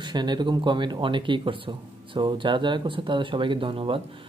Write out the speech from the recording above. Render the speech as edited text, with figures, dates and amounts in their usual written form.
এরকম কমেন্ট অনেকেই করছো। সো যারা যারা করছো তাদের সবাইকে ধন্যবাদ।